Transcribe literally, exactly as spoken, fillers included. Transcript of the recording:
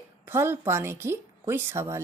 फल पाने की कोई सवाल।